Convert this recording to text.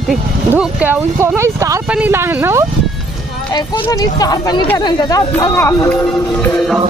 धूप के, अउ कोनो स्कार्फ नहीं लाए ना वो, एको झन स्कार्फ नहीं धरन दादा, इतना घाम।